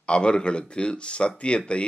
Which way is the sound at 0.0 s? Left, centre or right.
Left.